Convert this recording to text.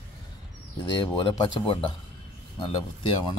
ഇതേപോലെ പച്ചപ്പ് കണ്ട നല്ല വൃത്തിയാവണം.